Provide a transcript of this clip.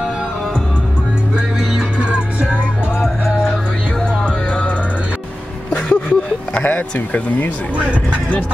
Baby, you could take whatever you want, yeah. I had to because of music.